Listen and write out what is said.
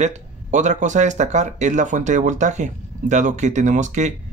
Otra cosa a destacar es la fuente de voltaje, dado que tenemos que